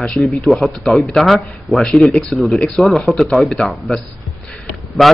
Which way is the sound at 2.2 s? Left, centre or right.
Centre.